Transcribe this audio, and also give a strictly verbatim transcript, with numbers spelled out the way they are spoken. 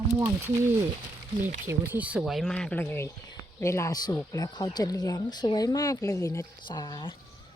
มะม่วงที่มีผิวที่สวยมากเลย เวลาสุกแล้วเขาจะเหลืองสวยมากเลยนะจ๊ะ